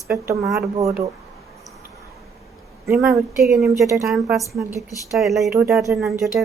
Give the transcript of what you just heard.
Expect ಮಾಡ್ಬೋದು. ನಿಮ್ಮ ವ್ಯಕ್ತಿಗೆ ನಿಮ್ಮ ಜೊತೆ ಟೈಮ್ ಪಾಸ್ ಮಾಡಲಿಕ್ಕೆ ಇಷ್ಟ ಇಲ್ಲ, ಇರುವುದಾದರೆ ನನ್ನ ಜೊತೆ.